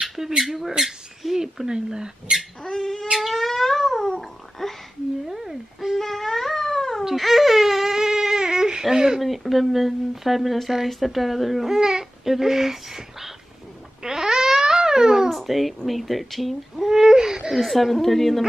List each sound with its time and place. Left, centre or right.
0.0 s squawk: centre
0.4 s speech: centre
2.6 s dog: centre
3.2 s a sound: centre
5.3 s cat: centre
5.9 s cat: centre
7.1 s crying: centre
8.8 s a sound: centre
9.2 s speech: centre
14.0 s a sound: centre
15.2 s speech: centre
17.6 s speech: centre